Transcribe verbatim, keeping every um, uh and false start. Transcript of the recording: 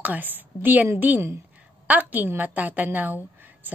Bukas, diyan din, aking matatanaw. Sa